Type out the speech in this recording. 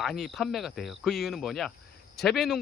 많이 판매가 돼요. 그 이유는 뭐냐? 재배